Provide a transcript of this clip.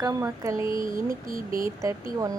வணக்கம் மக்களே, இன்னைக்கு டே 31.